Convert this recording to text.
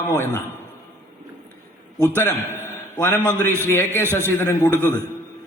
എന്നാണ്. ഉത്തരം വനം മന്ത്രി ശ്രീ AK Saseendran കൊടുത്തത്.